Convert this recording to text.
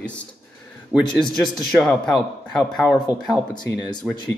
Which is just to show how powerful Palpatine is, which he